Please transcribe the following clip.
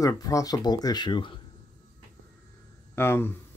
Another possible issue.